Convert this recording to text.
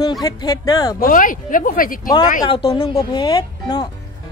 เผ็ดๆ เด้อ โอ้ย แล้วพวกข่อยสิกินได้ บ่ ก็เอาตัวหนึ่งบ่เผ็ดเนาะ